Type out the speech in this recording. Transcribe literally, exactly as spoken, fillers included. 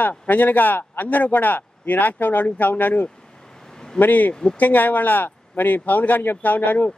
ప్రజలుగా అందరూ కూడా ఈ రాష్ట్రంలో అడుగుతా ఉన్నారు. మరి ముఖ్యంగా ఇవాళ మరి పవన్ గారు చెప్తా ఉన్నారు.